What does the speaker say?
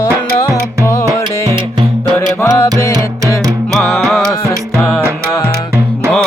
পড়ে তোর ভাবেতে মাস্তানা।